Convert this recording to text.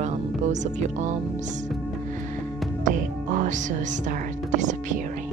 Around both of your arms, they also start disappearing.